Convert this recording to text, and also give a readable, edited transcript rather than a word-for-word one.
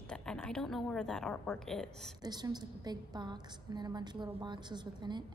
And I don't know where that artwork is. This room's like a big box and then a bunch of little boxes within it.